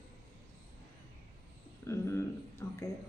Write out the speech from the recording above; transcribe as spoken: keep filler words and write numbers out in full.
Okay.